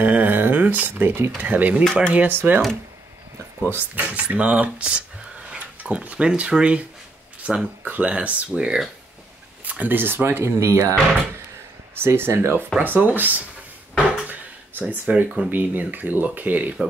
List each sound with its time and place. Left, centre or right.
0.0 s speech: right
2.4 s speech: right
3.7 s speech: right; by 8.9 s centre
9.7 s speech: right
12.0 s speech: right
13.9 s plucked string instrument: centre
15.5 s speech: right